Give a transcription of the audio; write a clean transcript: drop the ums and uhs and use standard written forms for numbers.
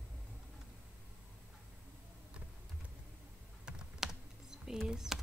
Space.